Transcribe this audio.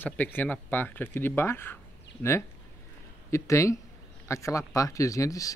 Essa pequena parte aqui de baixo, né? E tem aquela partezinha de cima.